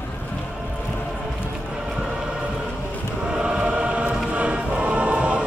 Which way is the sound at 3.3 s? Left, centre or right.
Centre.